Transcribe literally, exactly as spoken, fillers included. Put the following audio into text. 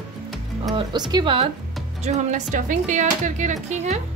और उसके बाद जो हमने स्टफिंग तैयार करके रखी है।